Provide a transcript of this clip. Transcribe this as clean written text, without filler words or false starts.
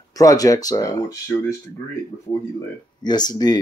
Projects. I want to show this to Greg before he left. Yes, indeed.